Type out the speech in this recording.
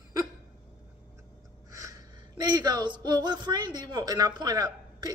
Then he goes, well, what friend do you want? And I point out,